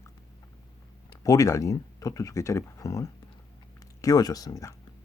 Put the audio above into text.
볼이 달린 도트 2개짜리 부품을 끼워줬습니다.